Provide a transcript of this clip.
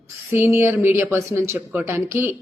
Senior media person అని చెప్పుకోవటానికి.